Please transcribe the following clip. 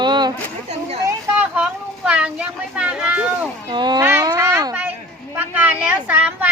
ถุงนี้ก็ของลุงหว่างยังไม่มาเอา อ๋อ ถ้าช้าไปประกาศแล้ว3 วัน